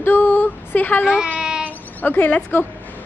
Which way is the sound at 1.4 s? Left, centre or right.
Centre.